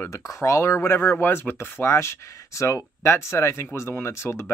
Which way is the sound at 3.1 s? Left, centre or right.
Left.